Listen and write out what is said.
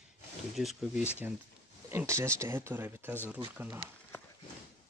तो जिसको भी इसके अंदर इंटरेस्ट है तो राब्ता ज़रूर करना।